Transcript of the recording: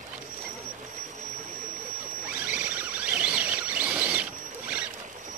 (no speech)